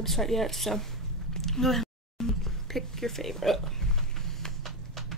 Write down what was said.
Website yet, so go ahead and pick your favorite.